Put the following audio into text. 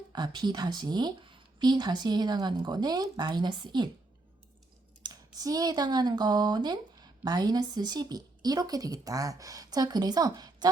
B 다시, B 다시에 해당하는 거는 마이너스 1, C에 해당하는 거는 마이너스 12 이렇게 되겠다. 자, 그래서.